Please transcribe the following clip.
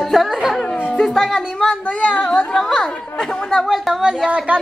Se están animando ya, otra más, una vuelta más ya acá.